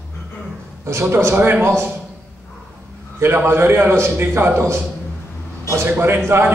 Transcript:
Nosotros sabemos que la mayoría de los sindicatos hace 40 años.